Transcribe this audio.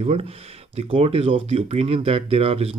The court is of the opinion that there are